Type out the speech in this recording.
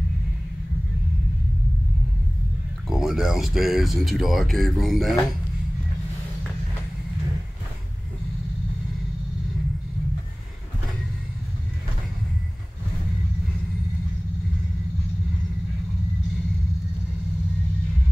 Going downstairs into the arcade room now.